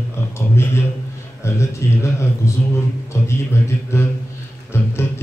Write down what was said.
القوية التي لها جذور قديمة جدا تمتد.